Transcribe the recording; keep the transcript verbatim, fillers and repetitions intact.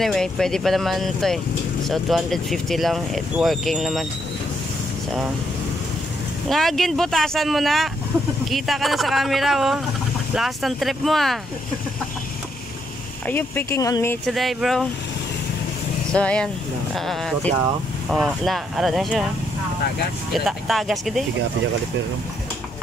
Anyway, pwede pa naman to eh. So, two hundred fifty lang. It working naman. So, ngagin butasan mo na. Kita ka na sa camera, oh. Last ng trip mo, ah. Are you picking on me today, bro? So, ayan. Ah, uh, oh, na, ara na siya. Tagas. Kita, tagas gid eh. Tiga pila kaliper.